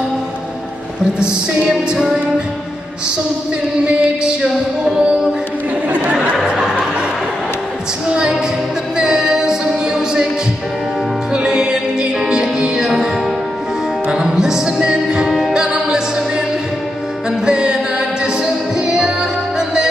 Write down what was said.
But at the same time, something makes you whole. It's like that there's a music playing in your ear, and I'm listening, and I'm listening, and then I disappear, and then.